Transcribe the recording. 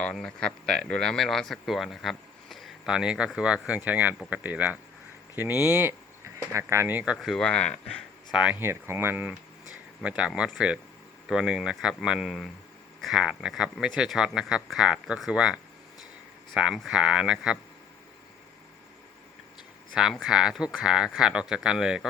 ร้อนนะครับ แต่ดูแล้วไม่ร้อนสักตัวนะครับ ตอนนี้ก็คือว่าเครื่องใช้งานปกติแล้ว ทีนี้ อาการนี้ก็คือว่าสาเหตุของมัน มาจาก MOSFET ตัวหนึ่งนะครับ มันขาดนะครับ ไม่ใช่ช็อตนะครับ ขาดก็คือว่า สามขานะครับ สามขาทุกขาขาดออกจากกันเลยก็